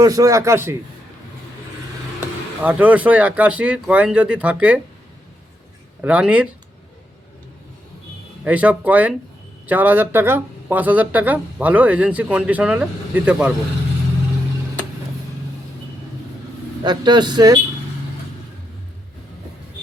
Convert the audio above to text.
1881, 1881 coin যদি থাকে রানির, এইসব কয়েন 4000 টাকা, 5000 টাকা ভালো এজেন্সি কন্ডিশন হলে দিতে পারবো। একটা হচ্ছে।